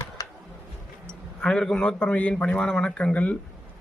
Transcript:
அனைவருக்கும் வினோத் பரமயோகியின் பணிவான வணக்கங்கள்.